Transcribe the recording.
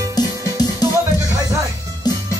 我欲阁开采。